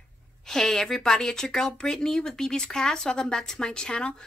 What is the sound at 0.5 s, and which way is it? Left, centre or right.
Speech, centre.